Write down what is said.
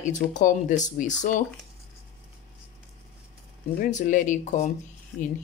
It will come this way. So I'm going to let it come in.